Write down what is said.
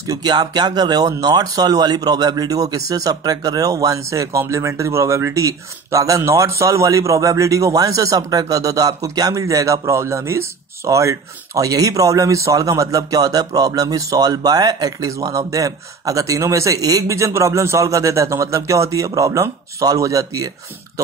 क्योंकि आप क्या कर रहे हो, not solve वाली प्रोबेबिलिटी को किससे सब्ट्रैक्ट कर रहे हो, 1 से, कॉम्प्लीमेंट्री प्रोबेबिलिटी। तो अगर not solve वाली प्रोबेबिलिटी को 1 से सब्ट्रैक्ट कर दो तो आपको क्या मिल जाएगा, problem is solve. और यही problem is solve का मतलब क्या होता है, problem is solve by at least one of them. अगर तीनों में से एक भी जन प्रॉब्लम सॉल्व कर देता है तो मतलब क्या होती है, प्रॉब्लम सॉल्व हो जाती है। तो।